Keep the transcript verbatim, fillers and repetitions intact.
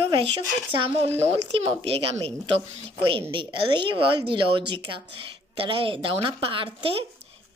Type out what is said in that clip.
Rovescio facciamo un ultimo piegamento, quindi rivol di logica, tre da una parte.